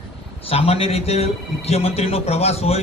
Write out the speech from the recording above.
સામાન્ય રીતે મુખ્યમંત્રીનો પ્રવાસ હોય.